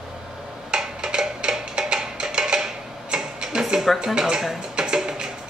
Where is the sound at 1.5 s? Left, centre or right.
Centre.